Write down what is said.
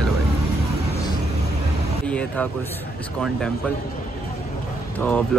चलो भाई, ये था कुछ इस्कॉन टेम्पल। तो।